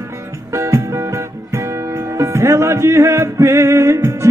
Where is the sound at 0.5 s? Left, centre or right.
Right.